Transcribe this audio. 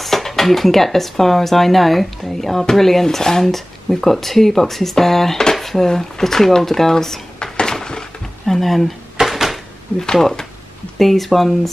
You can get, as far as I know. They are brilliant, and we've got two boxes there for the two older girls, and then we've got these ones.